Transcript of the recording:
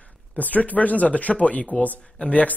The strict versions are the triple equals and the